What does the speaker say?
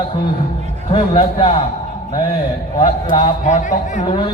ทีครึ่งแล้วจ้านี่วัดลาพรต้องลุย